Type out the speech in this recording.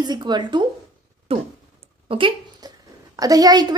Is equal to 2. Okay, आता ह्या.